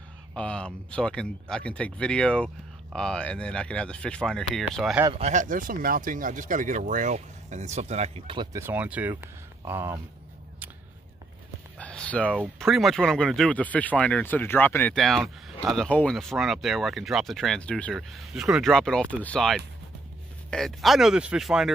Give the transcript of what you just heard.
So I can take video, and then I can have the fish finder here. So I have there's some mounting. I just got to get a rail and then something I can clip this onto. So pretty much what I'm going to do with the fish finder, instead of dropping it down the hole in the front up there where I can drop the transducer, I'm just going to drop it off to the side. And I know this fish finder.